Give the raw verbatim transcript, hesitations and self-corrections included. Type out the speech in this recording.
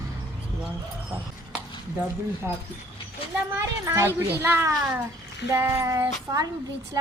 வாங்க, double happy. இந்த மாதிரி நாய்க்குட்டிலாம் இந்த ஃபாரின் பிரீட்ஸ்லாம்.